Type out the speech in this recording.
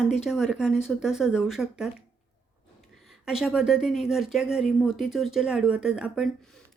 चांदीच्या वरखाने सुद्धा सजवू शकतात. अशा पद्धतीने घरच्या घरी मोतीचूरचे लाडू आता आपण.